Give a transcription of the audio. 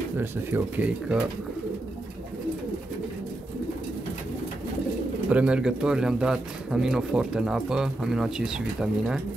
Trebuie să fie ok, că premergător le-am dat aminoforte în apă, aminoacizi și vitamine.